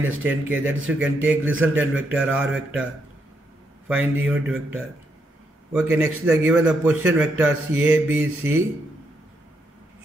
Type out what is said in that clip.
10k. That is, you can take resultant vector r vector, find the unit vector. Okay, next they given the position vectors A, B, C.